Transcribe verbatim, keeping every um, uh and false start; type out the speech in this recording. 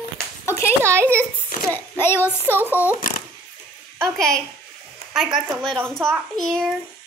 Okay, guys, it's it was so cool. Okay, I got the lid on top here.